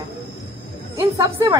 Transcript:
इन सबसे।